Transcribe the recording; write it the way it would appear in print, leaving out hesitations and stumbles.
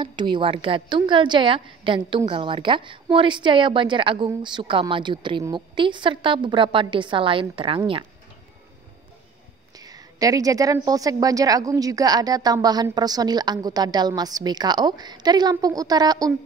Dwi Warga Tunggal Jaya dan Tunggal Warga, Moris Jaya Banjar Agung, Sukamaju Trimukti, serta beberapa desa lain terangnya. Dari jajaran Polsek Banjar Agung juga ada tambahan personil anggota Dalmas BKO dari Lampung Utara.